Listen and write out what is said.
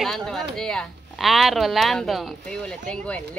Rolando García. Ah, Rolando. A mi le tengo el